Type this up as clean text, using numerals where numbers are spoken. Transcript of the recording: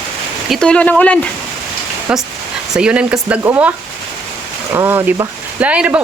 Gitulo ng ulan. Tapos sayunan kas dag mo. Oh, di ba? Lain na bang.